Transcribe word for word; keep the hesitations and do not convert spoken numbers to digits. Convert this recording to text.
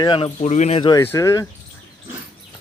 અને પૂર્વીને જોઈશે.